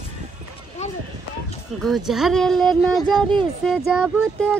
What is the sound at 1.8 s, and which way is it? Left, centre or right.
Speech, centre.